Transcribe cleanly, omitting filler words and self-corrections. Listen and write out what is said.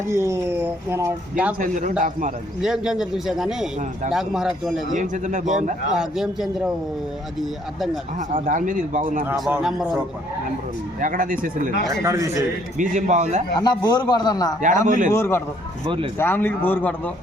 అది నేను Game changer, Daaku Maharaj. Game changer చూసా కానీ డాకు మహారాజ్ చూడలేదు. గేమ్ చేంజర్ బాగుందా? గేమ్ చేంజర్ అది అర్థం కాదు. దాని మీద ఇది బాగుందా? Number 1. Number 1. ఎక్కడ తీసేసి లేదు. ఎక్కడ తీసేది? బీజిఎం బాగుందా? అన్న బోరు కొడదన్న. ఏడ బోర్ లేదు? బోరు కొడదు. బోర్ లేదు. ఫ్యామిలీకి బోరు కొడదు.